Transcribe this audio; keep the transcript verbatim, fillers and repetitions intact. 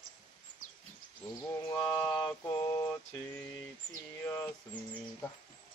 무궁화 꽃이 피었습니다.